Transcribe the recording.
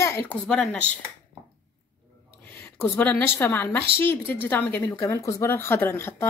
الكزبره الناشفه. الكزبره الناشفه مع المحشي بتدي طعم جميل، وكمان الكزبره الخضراء أنا حطاها.